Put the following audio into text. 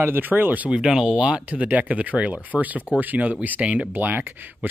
Out of the trailer, so we've done a lot to the deck of the trailer. First, of course, you know that we stained it black, which